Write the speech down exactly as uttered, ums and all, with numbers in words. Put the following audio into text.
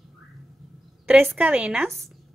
Tres cadenas.